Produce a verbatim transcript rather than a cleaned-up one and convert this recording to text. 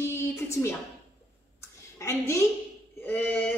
ثلاثمية. عندي. آه.